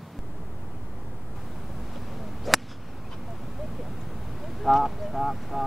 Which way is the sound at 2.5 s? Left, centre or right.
Centre.